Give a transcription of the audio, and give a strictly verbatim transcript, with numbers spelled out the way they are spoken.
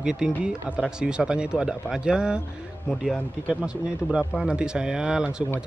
Bukittinggi, atraksi wisatanya itu ada apa aja, kemudian tiket masuknya itu berapa, nanti saya langsung wawancara.